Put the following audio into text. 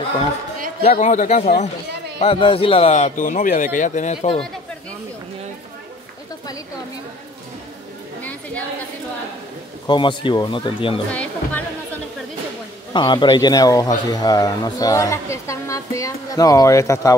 Con eso. Ya con eso te alcanza, ¿va? Para andar a decirle a tu novia de que ya tenés todo. No es desperdicio. Estos palitos a mí me han enseñado que así lo hago. ¿Cómo así vos? No te entiendo. O sea, estos palos no son desperdicio, pues. Ah, pero ahí tiene hojas, hija, no sea. No, las que están más feas. No, esta está